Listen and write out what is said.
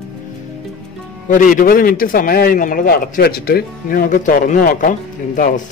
ഒരു 20 മിനിറ്റ് സമയമായി നമ്മളിത് അടച്ചു വെച്ചിട്ട്. ഇനി നമുക്ക് തുറന്നു നോക്കാം എന്താ അവസ്ഥ.